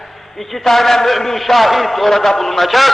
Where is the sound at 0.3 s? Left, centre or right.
Centre.